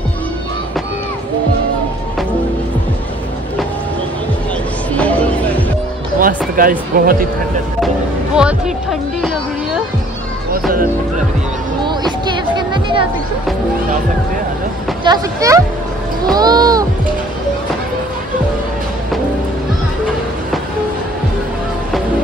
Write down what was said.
मस्त गाइस, बहुत ही ठंड है, बहुत ही ठंडी लग रही है, बहुत ज़्यादा ठंड लग रही है। वो इस केव्स के अंदर नहीं जा सकते? जा सकते हैं, आ जाओ। जा सकते हैं? वो।